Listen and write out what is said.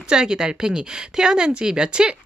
반짝이 달팽이 태어난 지 며칠?